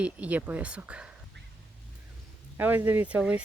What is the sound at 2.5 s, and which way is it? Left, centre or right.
Speech, right.